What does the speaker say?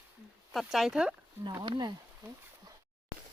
ตัดใจเถอะ นอนน่ะ